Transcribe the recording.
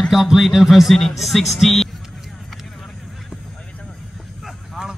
Complete the first inning, 60.